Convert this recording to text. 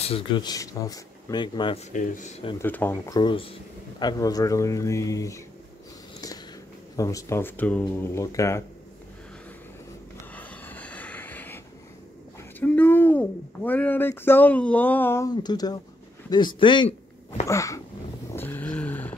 This is good stuff. Make my face into Tom Cruise. That was really some stuff to look at. I don't know. Why did I take so long to tell this thing?